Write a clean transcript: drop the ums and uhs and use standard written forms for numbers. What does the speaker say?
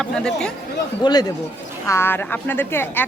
আপনাদেরকে বলে দেব। আর আপনাদেরকে।